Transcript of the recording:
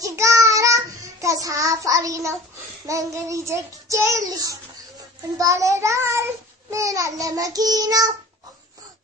ጋራ ተሳፋሪ ነው። መንገድ ዘግቼልሽ ባለዳር ምን አለ መኪናው።